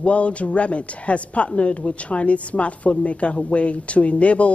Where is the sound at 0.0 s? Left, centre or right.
Left.